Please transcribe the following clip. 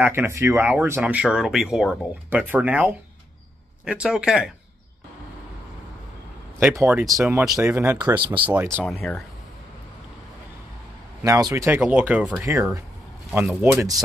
Back in a few hours and I'm sure it'll be horrible. But for now, it's okay. They partied so much they even had Christmas lights on here. Now, as we take a look over here on the wooded side,